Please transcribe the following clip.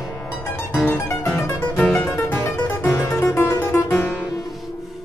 (no speech)